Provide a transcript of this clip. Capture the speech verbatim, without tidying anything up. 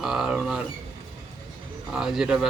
আর ওনার যেটা।